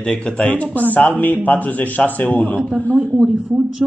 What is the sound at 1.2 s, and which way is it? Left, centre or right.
A man's voice, left.